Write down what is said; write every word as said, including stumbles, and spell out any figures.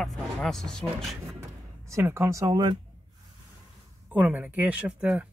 Front master switch, center console lid, automatic gear shifter.